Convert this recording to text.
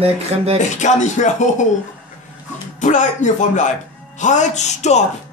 Weg, renn weg. Ich kann nicht mehr hoch. Bleib mir vom Leib. Halt, stopp.